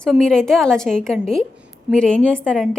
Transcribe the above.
So మీరైతే అలా చేయకండి. మీరు ఏం చేస్తారంటే